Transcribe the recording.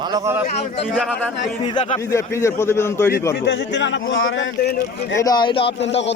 পিজের প্রতিবেদন তৈরি করবো। এটা আপনার কত?